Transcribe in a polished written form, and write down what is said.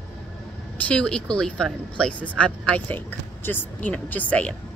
Two equally fun places, I think. Just, you know, just saying.